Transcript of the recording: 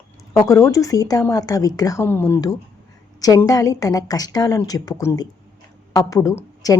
ఒకరోజు సీతామాత విగ్రహం ముందు చండాలి తన కష్టాలను చెప్పుకుంది. అప్పుడు.